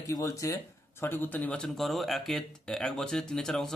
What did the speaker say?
কি বলছে, সঠিক উত্তর নির্বাচন করো। এক বছরের 3-4 অংশ।